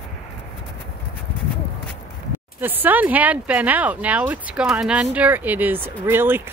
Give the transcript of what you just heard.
The sun had been out. Now it's gone under. It is really